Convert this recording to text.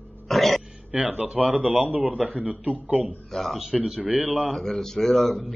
Ja, dat waren de landen waar dat je naartoe kon. Ja. Dus Venezuela. Venezuela.